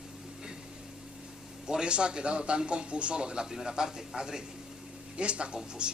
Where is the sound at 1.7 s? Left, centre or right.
Right.